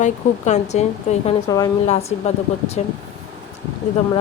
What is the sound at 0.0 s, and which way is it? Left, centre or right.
Speech, left.